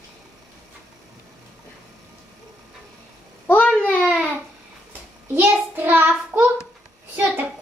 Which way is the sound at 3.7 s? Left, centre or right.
Centre.